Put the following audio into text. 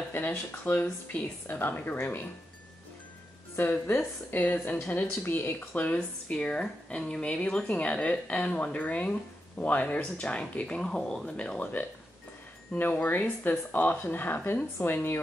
Finish a closed piece of amigurumi. So this is intended to be a closed sphere, and you may be looking at it and wondering why there's a giant gaping hole in the middle of it. No worries, this often happens when you